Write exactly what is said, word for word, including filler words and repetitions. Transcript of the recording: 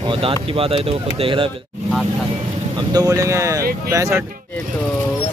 और दांत की बात आई तो वो खुद देख रहा है। हम तो बोलेंगे पैंसठ। तो।